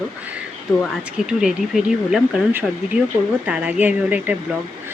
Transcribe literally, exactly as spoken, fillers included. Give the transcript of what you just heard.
তো আজকে একটু রেডি ফেডি হলাম, কারণ শর্ট ভিডিও করব। তার আগে আমি হলো একটা ব্লগ।